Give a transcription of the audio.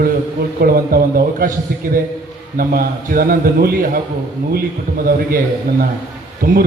ಕೂತ್ಕೊಳ್ಳುವಂಥ ಒಂದು ಅವಕಾಶ ಸಿಕ್ಕಿದೆ. ನಮ್ಮ ಚಿದಾನಂದ ನೂಲಿ ಹಾಗೂ ನೂಲಿ ಕುಟುಂಬದವರಿಗೆ ನನ್ನ ತುಂಬ.